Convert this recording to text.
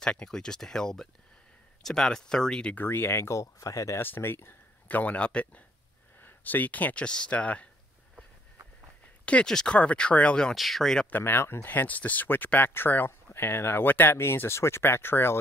Technically just a hill, but it's about a 30-degree angle if I had to estimate going up it. So you can't just carve a trail going straight up the mountain, hence the switchback trail. And what that means, a switchback trail,